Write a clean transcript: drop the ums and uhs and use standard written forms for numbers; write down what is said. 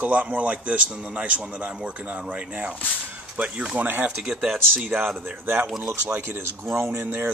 A lot more like this than the nice one that I'm working on right now. But you're going to have to get that seed out of there. That one looks like it has grown in there.